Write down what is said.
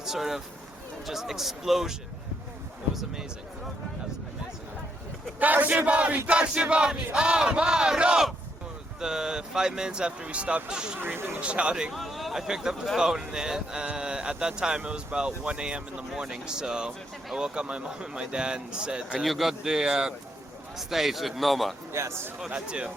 Sort of just explosion. It was amazing. Absolutely amazing. Tak się bawi, tak się bawi! Amaro! The 5 minutes after we stopped screaming and shouting, I picked up the phone, and at that time it was about 1 a.m. in the morning, so I woke up my mom and my dad and said, And you got the stage at Noma. Yes, that too.